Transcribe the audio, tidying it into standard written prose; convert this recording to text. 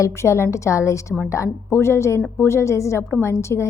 Help చేయాలంటే చాలా ఇష్టం అంట. అండ్ పూజలు చేసేటప్పుడు మంచిగా.